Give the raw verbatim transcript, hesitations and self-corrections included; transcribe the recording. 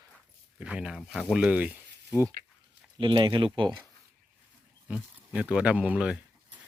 เป็นแม่น้ำหักหมดเลยอู้ เล่นแรงเท่าลูกโป่ เนื้อตัวดำมุมเลย